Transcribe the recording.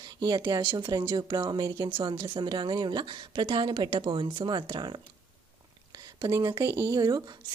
ഈ അത്യാവശ്യം ഫ്രഞ്ച് വിപ്ലവം, അമേരിക്കൻ സ്വാതന്ത്ര്യ സമരം അങ്ങനെയുള്ള പ്രധാനപ്പെട്ട പോയിന്റ്സ് മാത്രമാണ്. അപ്പോൾ നിങ്ങൾക്ക് ഈ ഒരു